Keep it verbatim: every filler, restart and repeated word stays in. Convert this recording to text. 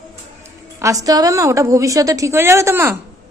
আসতে হবে মা, ওটা ভবিষ্যতে ঠিক হয়ে যাবে তো মা?